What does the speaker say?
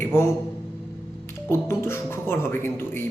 এবং অত্যন্ত সুখকর হবে কিন্তু এই।